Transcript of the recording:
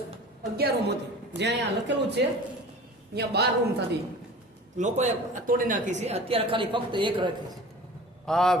11 room હતી, જ્યાં અહીંયા લખેલું છે, અહીંયા 12 રૂમ થતી. લોકોએ તોડી નાખી છે, અત્યારે ખાલી ફક્ત એક રાખી છે. આ.